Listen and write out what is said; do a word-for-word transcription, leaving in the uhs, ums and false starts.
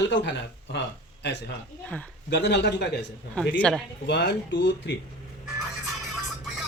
हल्का उठाना है, हाँ ऐसे, हाँ। हाँ। गर्दन हल्का झुका के ऐसे। Ready? हाँ, चला। One two three.